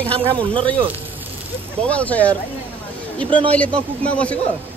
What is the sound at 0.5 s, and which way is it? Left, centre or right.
Speech, centre.